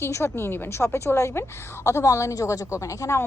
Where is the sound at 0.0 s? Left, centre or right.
Left.